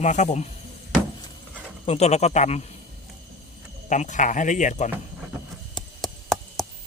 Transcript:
มาครับผม เบื้องต้นเราก็ตำข่าให้ละเอียดก่อน